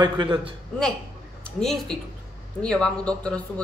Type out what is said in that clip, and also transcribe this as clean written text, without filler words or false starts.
Majku i dete? Ne, nije institut. Nije ovamo u doktora.